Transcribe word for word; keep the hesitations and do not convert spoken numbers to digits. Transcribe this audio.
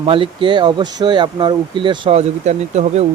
মালিককে অবশ্যই আপনার উকিলের সহযোগিতা নিতে হবে।